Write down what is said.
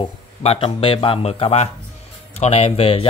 300B 3MK3. Con này em về.